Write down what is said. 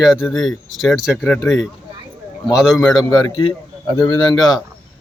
అతిథి state secretary Madhavi madam గారికి, అదేవిధంగా.